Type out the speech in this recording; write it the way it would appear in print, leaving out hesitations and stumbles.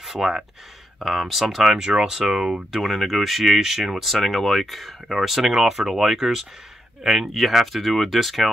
Flat. Sometimes you're also doing a negotiation with sending a like or sending an offer to likers, and you have to do a discount.